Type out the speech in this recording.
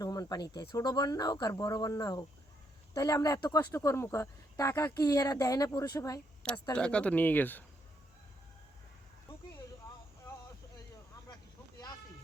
সমান পানিতে, ছোট বন্যা হোক আর বড় বন্যা হোক। তাহলে আমরা এত কষ্ট করবো টাকা কি এরা দেয় না পৌরসভায় রাস্তার জন্য? টাকা তো নিয়ে গেছে। আমরা কি সুখী আছি?